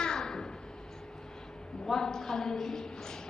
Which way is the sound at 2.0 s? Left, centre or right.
Centre.